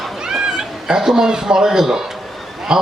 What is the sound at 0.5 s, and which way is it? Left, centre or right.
A man's voice, right.